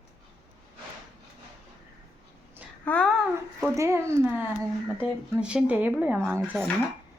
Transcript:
ആ പുതിയ മറ്റേ മെഷീൻ ടേബിൾ ഞാൻ വാങ്ങിച്ചായിരുന്നു.